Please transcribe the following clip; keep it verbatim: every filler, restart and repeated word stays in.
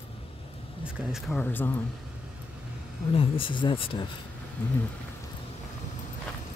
This guy's car is on. Oh no, this is that stuff. Mm-hmm.